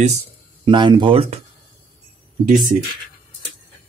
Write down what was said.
Is 9 volt DC.